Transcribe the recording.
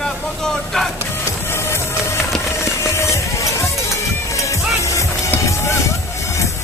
পদত্যাগ।